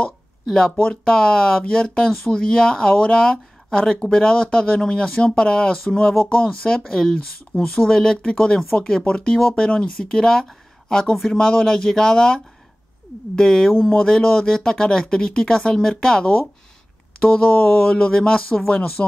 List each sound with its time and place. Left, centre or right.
0.5 s speech: centre
13.4 s speech: centre
18.7 s speech: left